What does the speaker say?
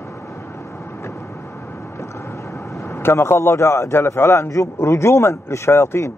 كما قال الله جل في علاه: النجوم رجوما للشياطين.